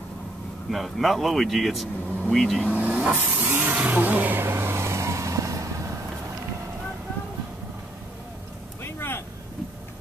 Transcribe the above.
No, not Luigi, it's Ouija. Clean run.